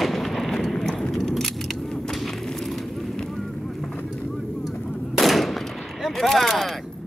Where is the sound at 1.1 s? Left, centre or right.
Centre.